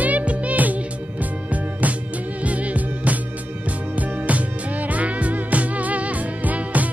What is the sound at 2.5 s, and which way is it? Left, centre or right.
Music, right.